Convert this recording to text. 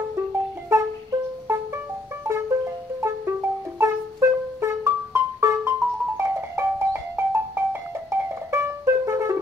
(no speech)